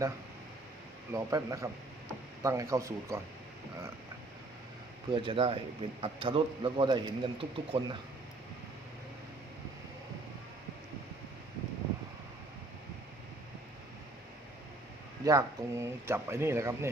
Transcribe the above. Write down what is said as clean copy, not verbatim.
นะ รอแป๊บนะครับ ตั้งให้เข้าสูตรก่อน เพื่อจะได้เป็นอรรถรสแล้วก็ได้เห็นกันทุกๆคนนะ ยากตรงจับไอ้นี่แหละครับนี่